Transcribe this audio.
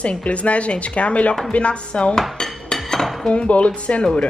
Simples, né, gente? Que é a melhor combinação com um bolo de cenoura.